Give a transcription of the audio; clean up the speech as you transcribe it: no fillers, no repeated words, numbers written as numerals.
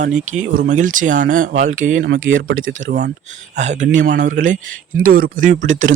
நீக்கி ஒரு மகிழ்ச்சியான வாழ்க்கையை நமக்கு ஏற்படுத்தி தருவான். ஆக கண்ணியமானவர்களே, இந்த ஒரு பதிவு பிடித்திருந்தால்.